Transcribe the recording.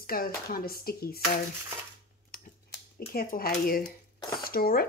Go kind of sticky, so be careful how you store it.